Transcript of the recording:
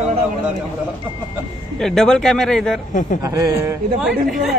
Double camera इधर. अरे. इधर.